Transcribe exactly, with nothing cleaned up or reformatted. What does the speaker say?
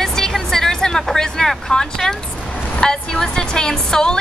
Amnesty considers him a prisoner of conscience, as he was detained solely.